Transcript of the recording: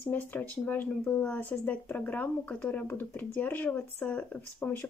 Семестре очень важно было создать программу, которой я буду придерживаться, с помощью